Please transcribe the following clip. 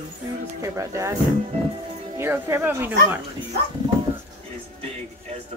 You just care about Dad now. You don't care about me no more. Are as big as the